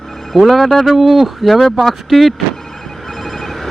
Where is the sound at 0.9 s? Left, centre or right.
Centre.